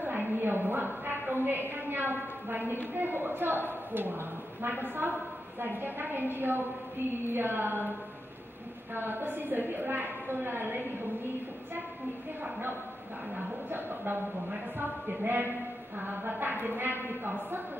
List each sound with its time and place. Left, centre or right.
0.0 s a woman's voice: right
8.9 s a woman's voice: right
13.7 s a woman's voice: right